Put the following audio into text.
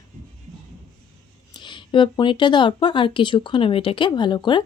এবার পনিরটা দেওয়ার পর আর কিছুক্ষণ আমি এটাকে ভালো করে